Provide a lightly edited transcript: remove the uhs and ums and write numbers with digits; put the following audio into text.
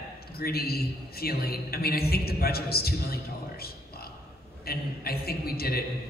Gritty feeling. I mean, I think the budget was $2 million. Wow. And I think we did it in